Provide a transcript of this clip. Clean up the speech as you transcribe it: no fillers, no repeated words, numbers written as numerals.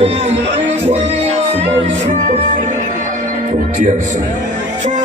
By Sumawi Sleeper Producer.